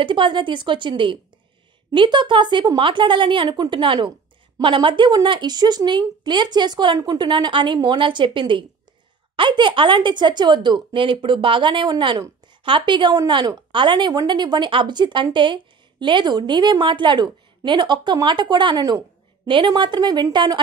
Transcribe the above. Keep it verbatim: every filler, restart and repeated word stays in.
ప్రతిపాదన తీసుకొచ్చింది. నీతో కాసేపు మాట్లాడాలని అనుకుంటున్నాను, మన మధ్య ఉన్న ఇష్యూస్ని క్లియర్ చేసుకోవాలనుకుంటున్నాను అని మోనాల్ చెప్పింది. అయితే అలాంటి చర్చ వద్దు, నేను ఇప్పుడు బాగానే ఉన్నాను, హ్యాపీగా ఉన్నాను, అలానే ఉండనివ్వని అభిజిత్ అంటే, లేదు నీవే మాట్లాడు, నేను ఒక్క మాట కూడా అనను, నేను మాత్రమే వింటాను.